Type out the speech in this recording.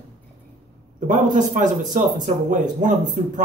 The Bible testifies of itself in several ways. One of them through